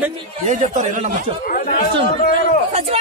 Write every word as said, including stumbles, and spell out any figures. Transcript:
ఏం చెప్తారు? ఏమన్నా?